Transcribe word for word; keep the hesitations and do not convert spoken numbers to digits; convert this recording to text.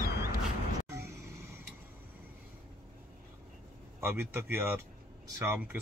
अभी तक यार शाम के।